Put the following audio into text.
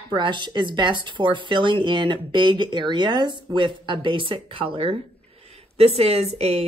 Brush is best for filling in big areas with a basic color. This is a